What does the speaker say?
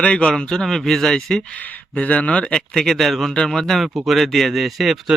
এই গরম চুন আমি ভিজাইছি, ভেজানোর 1 থেকে 1.5 ঘন্টার মধ্যে আমি পুকুরে দিয়ে দিয়েছি।